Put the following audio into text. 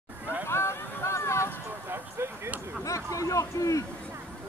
Lekker jochie!